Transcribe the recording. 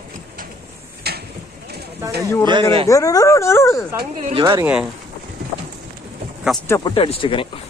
இங்க பாருங்க, கஷ்டப்பட்டு அடிச்சுட்டு இருக்கிறேன்.